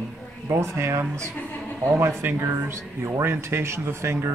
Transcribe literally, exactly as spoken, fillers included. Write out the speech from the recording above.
Both hands, all my fingers, the orientation of the fingers.